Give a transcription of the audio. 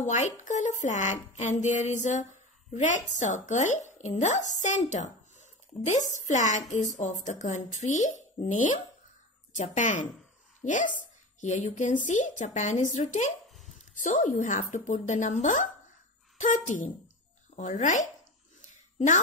White color flag and there is a red circle in the center. This flag is of the country named Japan. Yes, here you can see Japan is written. So you have to put the number 13. Alright. Now